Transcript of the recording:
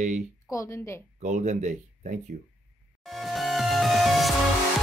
Golden Day. Golden Day. Thank you.